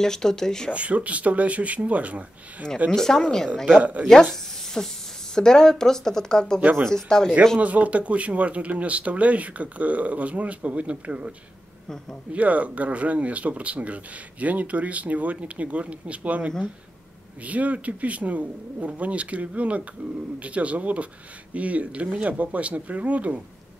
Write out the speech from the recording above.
Что-то еще? Четвертая составляющая очень важна. Нет, несомненно. Да, я собираю просто вот как бы вот составляющую. Я бы назвал такую очень важную для меня составляющую, как возможность побыть на природе. Я горожанин, я 100% горожанин. Я не турист, не водник, не горник, не сплавник. Я типичный урбанистский ребенок, дитя заводов. И для меня попасть на природу,